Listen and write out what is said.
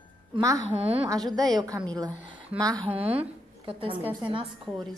Marrom, ajuda eu, Camila. Marrom, que eu tô esquecendo as cores.